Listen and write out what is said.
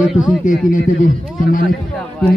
सिंह के नेते को सम्मानित।